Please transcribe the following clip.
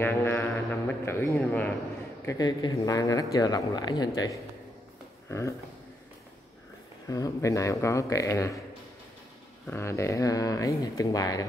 Ngang 5,5 mét nhưng mà cái hành lang rất là rộng rãi nha anh chị. Đó. Đó, bên này cũng có kệ nè, để ấy trưng bày.